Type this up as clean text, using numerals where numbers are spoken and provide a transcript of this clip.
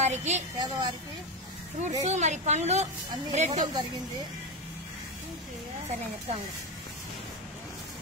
వారికి పేదవారికి ఫ్రూట్స్ మరి పండ్లు, బ్రెడ్ జరిగింది. సరే, నేను చెప్తాను.